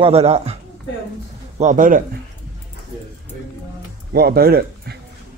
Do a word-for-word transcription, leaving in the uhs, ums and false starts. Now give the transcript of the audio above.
What about that? What about it? What about it?